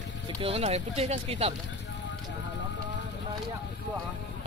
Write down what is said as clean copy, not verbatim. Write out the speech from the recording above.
Stiker mana? Yang putih kan stiker hitam?